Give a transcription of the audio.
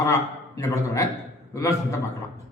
இந்த படத்தோட விமர்சனத்தை பார்க்கலாம்.